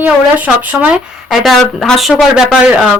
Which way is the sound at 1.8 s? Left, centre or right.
Centre.